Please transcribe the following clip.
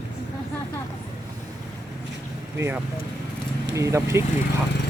นี่ครับ มีน้ำพริกมีผัก